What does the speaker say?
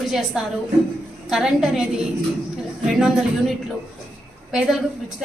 చేస్తారు. కరెంట్ అనేది 200 యూనిట్లు పేదలకు ఉచిత.